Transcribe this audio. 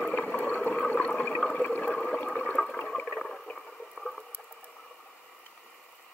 (no speech)